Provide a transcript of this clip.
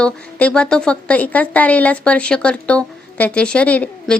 तेव्हा तो फक्त एकाच तारेला स्पर्श करतो. त्याचे शरीर.